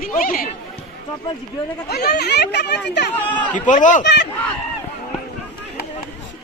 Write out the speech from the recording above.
Keeper ball.